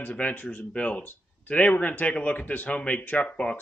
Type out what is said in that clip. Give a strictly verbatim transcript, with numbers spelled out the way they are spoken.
Adventures and Builds. Today we're going to take a look at this homemade chuck box.